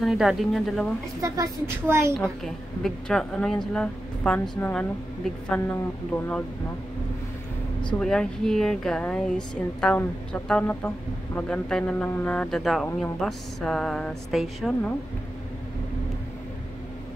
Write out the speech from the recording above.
Ni daddy niya dalawa. It's the bus train. Okay. Big truck, ano yan sila? Fans ng ano, big fan ng McDonald, no? So we are here, guys, in town. Sa town na to. Magantay na lang na dadaong yung bus sa station, no?